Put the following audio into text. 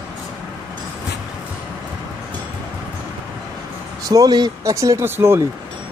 Slowly, accelerator slowly.